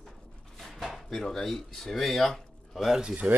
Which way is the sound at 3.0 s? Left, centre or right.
Right.